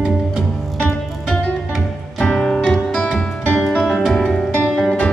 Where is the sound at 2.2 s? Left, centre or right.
Centre.